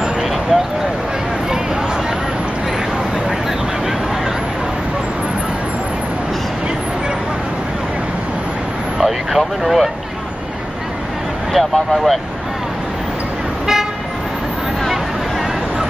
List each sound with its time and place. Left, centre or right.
0.0 s speech: centre
8.9 s speech: centre
11.5 s speech: centre